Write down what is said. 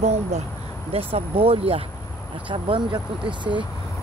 Bomba, dessa bolha acabando de acontecer.